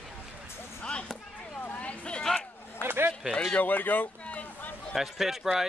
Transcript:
Way to go, way to go. Nice pitch, Bryce.